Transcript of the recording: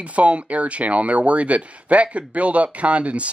Foam air channel, and they're worried that that could build up condensation.